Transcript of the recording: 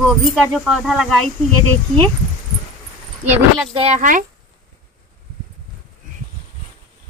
गोभी का जो पौधा लगाई थी ये देखिए, ये भी लग गया है।